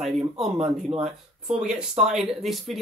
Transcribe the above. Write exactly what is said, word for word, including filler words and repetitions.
Stadium on Monday night. Before we get started, this video.